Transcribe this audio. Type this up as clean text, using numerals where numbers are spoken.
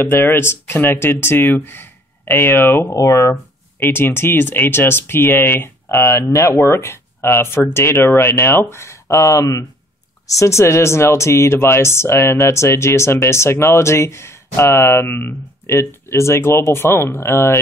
There, it's connected to AO or AT&T's HSPA network for data right now. Since it is an LTE device and that's a GSM-based technology, it is a global phone.